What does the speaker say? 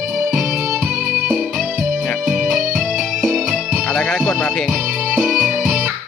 เนี่ย อะไรก็ได้กดมาเพลง